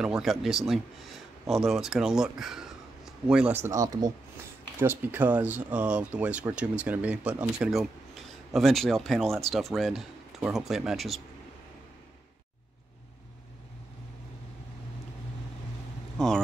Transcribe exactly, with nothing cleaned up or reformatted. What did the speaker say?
Gonna work out decently, although it's gonna look way less than optimal just because of the way the square tubing is gonna be. But I'm just gonna go, eventually I'll paint all that stuff red to where hopefully it matches. All